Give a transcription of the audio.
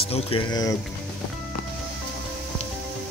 Snow crab.